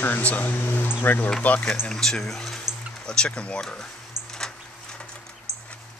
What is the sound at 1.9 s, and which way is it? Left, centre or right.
Speech, centre.